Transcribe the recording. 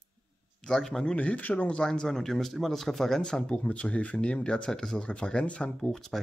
sage ich mal, nur eine Hilfestellung sein sollen und ihr müsst immer das Referenzhandbuch mit zur Hilfe nehmen. Derzeit ist das Referenzhandbuch 2.